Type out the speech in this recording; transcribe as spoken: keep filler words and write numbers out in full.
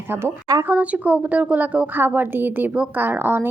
দেখাবো। এখন হচ্ছে কবুতরগুলোকেও খাবার দিয়ে দিব, কারণ অনেক।